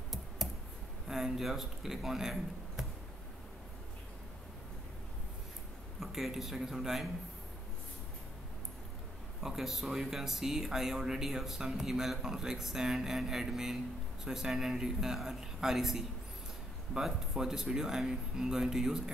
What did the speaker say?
and just click on add. Okay, it is taking some time. Okay, so you can see I already have some email accounts like send and admin, so send and REC, but for this video I'm going to use.